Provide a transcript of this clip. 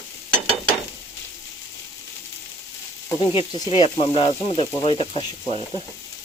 Odun kepçesiyle yapmam lazım da kolay da kaşık vardı.